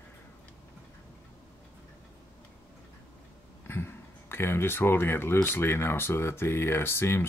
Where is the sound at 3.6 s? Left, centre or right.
Left.